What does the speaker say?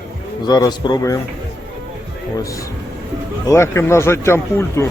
Зараз спробуємо. Ось. Легким нажаттям пульту.